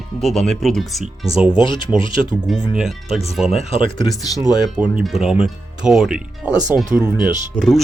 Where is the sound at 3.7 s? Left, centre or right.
Centre.